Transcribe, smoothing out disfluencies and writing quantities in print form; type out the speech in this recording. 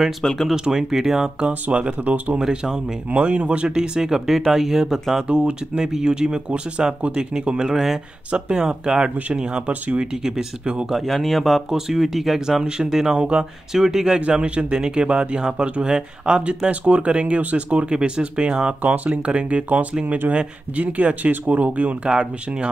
Friends, welcome to Student Pedia. आपका स्वागत है दोस्तों मेरे चैनल में। मऊ यूनिवर्सिटी से एक अपडेट आई है। बता दूं जितने भी यूजी में कोर्सेस आपको देखने को मिल रहे हैं सब पे आपका एडमिशन यहां पर सीयूईटी के बेसिस पे होगा। यानी अब आपको सीयूईटी का एग्जामिनेशन देना होगा। सीयूईटी का एग्जामिनेशन देने के बाद यहाँ पर जो है आप जितना स्कोर करेंगे उस स्कोर के बेसिस पे यहाँ आप काउंसलिंग करेंगे। काउंसलिंग में जो है जिनके अच्छे स्कोर होगी उनका एडमिशन यहाँ